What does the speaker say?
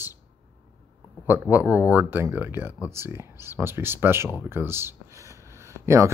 What reward thing did I get? Let's see. This must be special because, you know,